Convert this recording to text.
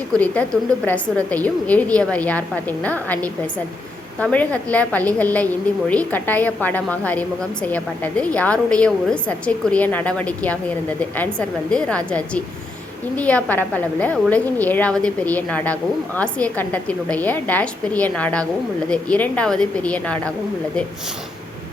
குறித்த துண்டு பிரசுரத்தையும் எழுதியவர் யார் பார்த்தீங்கன்னா அன்னி பெசன்ட். தமிழகத்தில் பள்ளிகளில் இந்தி மொழி கட்டாய பாடமாக அறிமுகம் செய்யப்பட்டது யாருடைய ஒரு சர்ச்சைக்குரிய நடவடிக்கையாக இருந்தது? ஆன்சர் வந்து ராஜாஜி. இந்தியா பரப்பளவில் உலகின் ஏழாவது பெரிய நாடாகவும் ஆசிய கண்டத்தினுடைய டேஷ் பெரிய நாடாகவும் உள்ளது. இரண்டாவது பெரிய நாடாகவும் உள்ளது.